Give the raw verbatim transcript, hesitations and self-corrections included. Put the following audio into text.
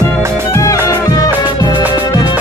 (no speech)